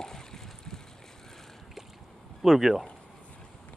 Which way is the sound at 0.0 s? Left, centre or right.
Centre.